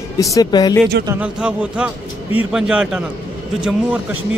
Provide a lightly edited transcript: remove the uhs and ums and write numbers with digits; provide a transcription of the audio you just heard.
इससे पहले जो टनल था वो था पीर पंजाल टनल, जो जम्मू और कश्मीर।